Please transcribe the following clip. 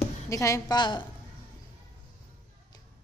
दिखाएं।